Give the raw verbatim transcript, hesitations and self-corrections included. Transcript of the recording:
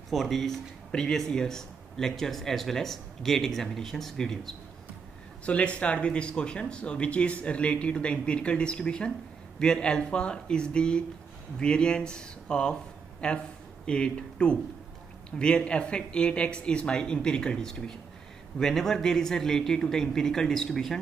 For these previous years lectures as well as GATE examinations videos. So let's start with this question, so which is related to the empirical distribution, where alpha is the variance of F eight two, where F eight x is my empirical distribution. Whenever there is a related to the empirical distribution,